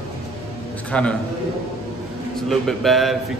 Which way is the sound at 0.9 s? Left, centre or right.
Centre.